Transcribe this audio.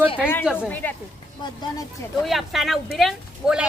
થઈ જ જશે. ઊભી રહે તું. બધાને જ છે. તું અફસાના ઊભી રહે ને, બોલાય.